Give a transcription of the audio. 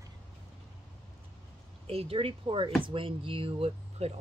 A dirty pour is when you put